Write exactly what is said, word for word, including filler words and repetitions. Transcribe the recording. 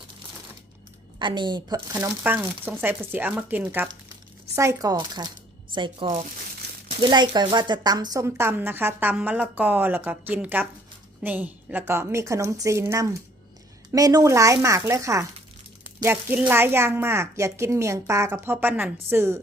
อันนี้ขนมปังสงสัยภาษีเอามากินกับไส้กรอกค่ะ ไส้กรอก วิไลก็ว่าจะตำส้มตำนะคะตำมะละกอแล้วก็กินกับนี่ แล้วก็มีขนมจีนนำเมนูหลายมากเลยค่ะ อยากกินหลายอย่างมาก อยากกินเมียงปลากับพ่อป้านันซื้อ